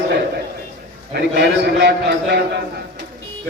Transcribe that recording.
आणि कार्यसम्राट खासदार.